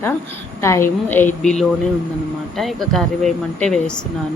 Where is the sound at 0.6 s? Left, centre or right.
Centre.